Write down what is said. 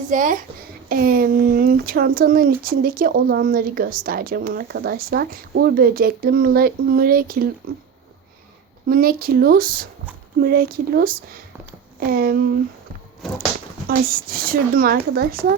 Size çantanın içindeki olanları göstereceğim arkadaşlar. Uğur böcekli Miraculous, ay düşürdüm arkadaşlar.